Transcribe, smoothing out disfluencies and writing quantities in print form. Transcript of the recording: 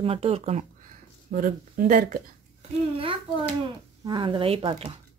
மட்டும் இருக்கணும். ஒரு இந்த இருக்கு. அந்த வை பார்க்கலாம்.